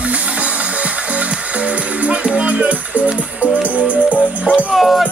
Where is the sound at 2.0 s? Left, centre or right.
Right.